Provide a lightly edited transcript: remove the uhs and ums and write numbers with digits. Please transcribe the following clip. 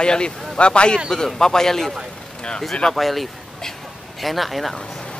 Papaya leaf. Ah, pahit betul. Papaya leaf. This is papaya leaf. Enak, enak, Mas.